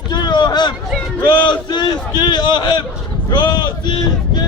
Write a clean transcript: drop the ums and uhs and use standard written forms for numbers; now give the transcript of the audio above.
Ahem! Rossiyskiy ahem! Rossiyskiy.